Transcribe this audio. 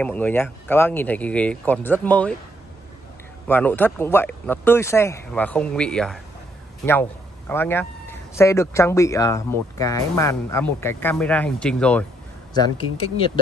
Mọi người nhá, các bác nhìn thấy cái ghế còn rất mới và nội thất cũng vậy, nó tươi xe và không bị nhau các bác nhá. Xe được trang bị một cái camera hành trình rồi, dán kính cách nhiệt.